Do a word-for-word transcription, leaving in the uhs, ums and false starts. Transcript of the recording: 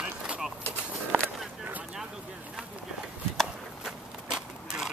Nice. Oh. All right, now go get it. Now go get it.